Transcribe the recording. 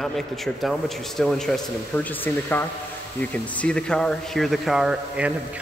Not make the trip down, but you're still interested in purchasing the car, you can see the car, hear the car, and